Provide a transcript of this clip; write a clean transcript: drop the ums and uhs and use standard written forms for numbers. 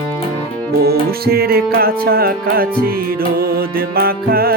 পৌষের কাছাকাছি রোদ মাখা।